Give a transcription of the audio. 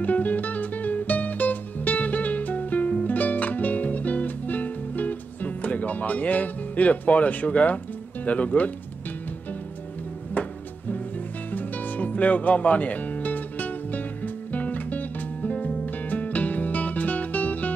Soufflé Grand Marnier, little powdered sugar, that look good. Soufflé au Grand Marnier.